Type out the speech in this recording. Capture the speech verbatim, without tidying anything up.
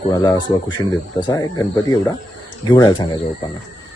कोणाला स्वखुशीने देतो, तसा एक गणपती एवढा घेऊन यायला सांगायचा बाप्पांना.